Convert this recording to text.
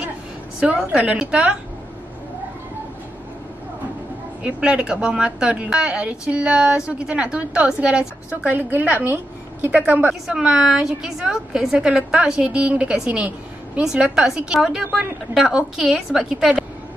So kalau kita apply dekat bawah mata dulu. Ada celah, so kita nak tutup segala. So kalau gelap ni, kita akan buat. Thank you so much. Okay, so saya akan letak shading dekat sini. Means letak sikit powder pun dah okay sebab kita dah.